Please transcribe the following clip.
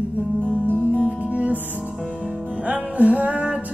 You've kissed and hurt.